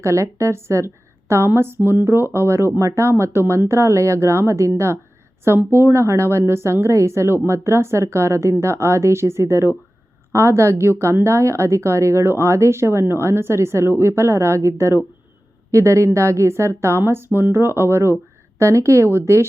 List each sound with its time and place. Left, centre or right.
0.0 s a woman's voice: right